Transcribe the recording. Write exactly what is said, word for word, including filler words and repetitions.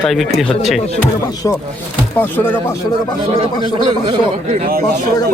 তাই বিক্রি হচ্ছে। পাঁচশো টাকা, পাঁচশো, পাঁচশো টাকা, পাঁচশো টাকা, পাঁচশো টাকা, পাঁচশো টাকা, পাঁচশো, পাঁচশো টাকা।